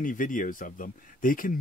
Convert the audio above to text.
Videos of them. They can